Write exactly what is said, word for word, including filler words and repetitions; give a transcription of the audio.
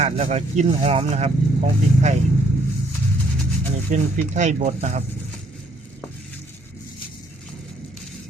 แล้วก็กลิ่นหอมนะครับ ของพริกไทย อันนี้เป็นพริกไทยบดนะครับ